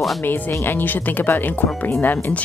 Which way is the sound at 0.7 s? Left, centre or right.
Left.